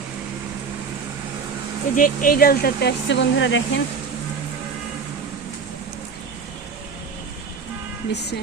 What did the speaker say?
এই যে এই ডালটাতে আসছে বন্ধুরা, দেখেন।